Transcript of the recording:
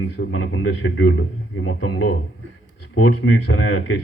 మనకుండే షెడ్యూల్ ఈ మొత్తంలో స్పోర్ట్స్ మీట్స్ అనే అకేషన్.